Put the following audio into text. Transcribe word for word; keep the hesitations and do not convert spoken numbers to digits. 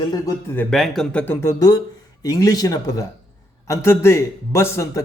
ಎಲ್ರಿಗೂ ಗೊತ್ತಿದೆ, ಬ್ಯಾಂಕ್ ಅಂತಕ್ಕಂಥದ್ದು ಇಂಗ್ಲೀಷಿನ ಪದ. ಅಂಥದ್ದೇ ಬಸ್ ಅಂತ.